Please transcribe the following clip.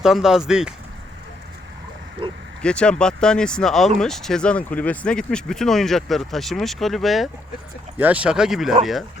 Da az değil. Geçen battaniyesini almış, Ceza'nın kulübesine gitmiş. Bütün oyuncakları taşımış kulübeye. Ya şaka gibiler ya.